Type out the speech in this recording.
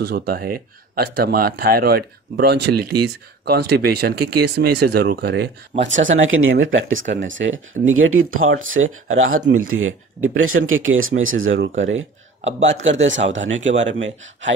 होता है। Asthma, thyroid, bronchitis, constipation के केस में इसे जरूर करें। मत्स्यासना की नियमित प्रैक्टिस करने से निगेटिव थॉट से राहत मिलती है। डिप्रेशन के केस में इसे जरूर करें। अब बात करते हैं सावधानियों के बारे में। हाई।